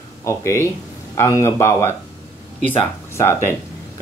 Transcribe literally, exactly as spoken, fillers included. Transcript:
Okay? Ang bawat isa sa atin.